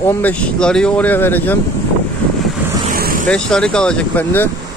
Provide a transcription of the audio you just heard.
15 lariyi oraya vereceğim. 5 lari kalacak bende.